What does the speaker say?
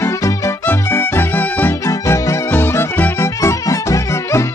(no speech)